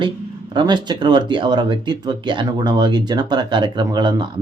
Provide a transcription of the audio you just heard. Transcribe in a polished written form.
ರಮೇಶ್ ಚಕ್ರವರ್ತಿ ಅವರ ವ್ಯಕ್ತಿತ್ವಕ್ಕೆ ಅನುಗುಣವಾಗಿ ಜನಪರ ಕಾರ್ಯಕ್ರಮಗಳನ್ನು.